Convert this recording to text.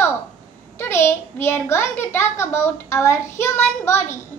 Today we are going to talk about our human body.